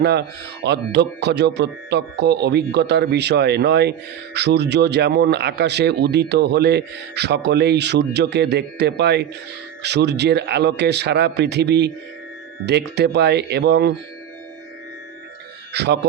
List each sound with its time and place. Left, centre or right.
0.0 s a man's voice: right
15.7 s speech: right